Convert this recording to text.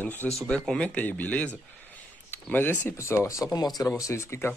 Se você souber, comenta aí, beleza? Mas é isso aí, pessoal. Só pra mostrar pra vocês o que que.